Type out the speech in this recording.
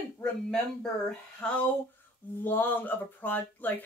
Remember how long of a